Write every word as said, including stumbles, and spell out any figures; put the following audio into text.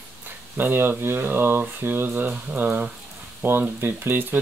Many of you of you the, uh, won't be pleased with.